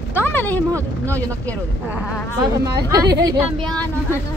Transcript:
Toma, le dijimos nosotros. No, yo no quiero. Ah, sí. Así también a nosotros.